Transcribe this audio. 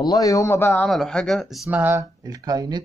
والله هما بقى عملوا حاجة اسمها ال kinetic.